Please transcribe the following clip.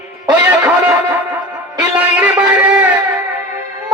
ওই এখন লাইন বাইরে।